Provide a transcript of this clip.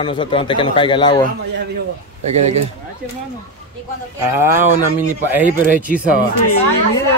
Nosotros antes que nos caiga el agua. ¿De qué? ¿De qué? Ah, una mini ey, pero es hechiza, va. Sí.